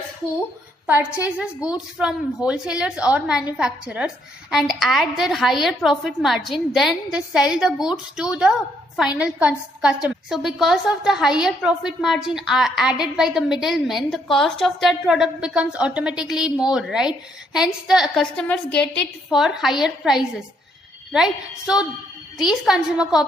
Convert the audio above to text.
Who purchases goods from wholesalers or manufacturers and add their higher profit margin, then they sell the goods to the final customer. So because of the higher profit margin added by the middlemen, the cost of that product becomes automatically more, right? Hence the customers get it for higher prices, right? So these consumer